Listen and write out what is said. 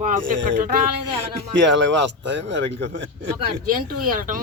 టికెట్లు రాలేదు ఎలాగమ్మా? ఎలా వస్తాయి మరి ఇంకా. ఒక అర్జెంటు వెళ్ళటం.